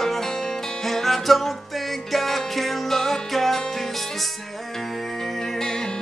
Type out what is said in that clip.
And I don't think I can look at this the same.